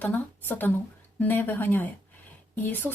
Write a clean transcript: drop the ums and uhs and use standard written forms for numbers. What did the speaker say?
Сатана сатану не виганяє. Ісус.